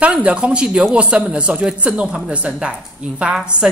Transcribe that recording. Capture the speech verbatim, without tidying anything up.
当你的空气流过声门的时候，就会震动旁边的声带，引发声。